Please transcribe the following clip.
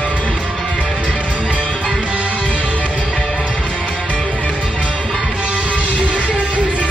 (no speech)